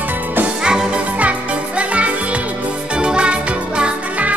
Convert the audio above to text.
Satu-satu bernyanyi, dua-dua menari.